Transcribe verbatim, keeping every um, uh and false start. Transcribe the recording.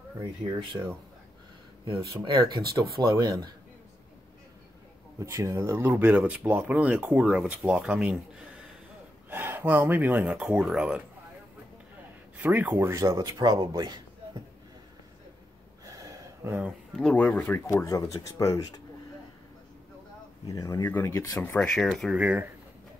Right here, so, you know, some air can still flow in. But, you know, a little bit of it's blocked, but only a quarter of it's blocked. I mean, well, maybe not even a quarter of it. Three quarters of it's probably, well, a little over three quarters of it's exposed. You know, and you're gonna get some fresh air through here.